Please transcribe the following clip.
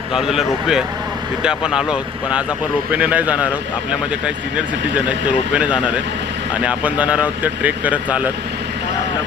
चालू झालं रोपवे आहे, तिथे आपण आलो आहोत. पण आज आपण रोपवेने नाही जाणार आहोत. आपल्यामध्ये काही सिनियर सिटीजन आहेत, ते रोपवेने जाणार आहेत आणि आपण जाणार आहोत ते ट्रेक करत चालत. आपल्या.